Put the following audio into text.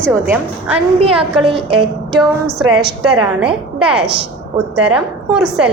ചോദ്യം, അൻബിയാക്കളിൽ ഏറ്റവും ശ്രേഷ്ഠരാണ് ഡാഷ്. ഉത്തരം മുർസൽ.